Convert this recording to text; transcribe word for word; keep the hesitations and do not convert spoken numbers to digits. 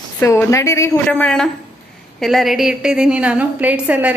So ನಡೀರಿ, ಊಟ ಮಾಡೋಣ. ಎಲ್ಲ ರೆಡಿ ಇಟ್ಟಿದ್ದೀನಿ ನಾನು, ಪ್ಲೇಟ್ಸ್ ಎಲ್ಲ.